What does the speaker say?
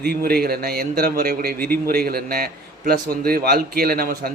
விதிமுறைகள் என்ன, எந்திரம் வரையக்கூடிய விதிமுறைகள் என்ன, ப்ளஸ் வந்து வாழ்க்கையில் நம்ம.